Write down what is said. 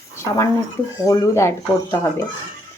সামান্য একটু হলুদ অ্যাড করতে হবে।